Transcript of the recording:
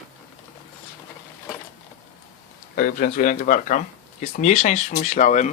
Tak reprezentuje nagrywarka. Jest mniejsza niż myślałem.